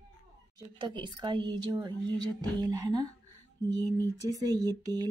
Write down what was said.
जब तक इसका ये जो तेल है ना, ये नीचे से ये तेल।